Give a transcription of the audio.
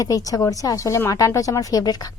খেতে ইচ্ছা করছে। আসলে মাটনটা হচ্ছে আমার ফেভারিট।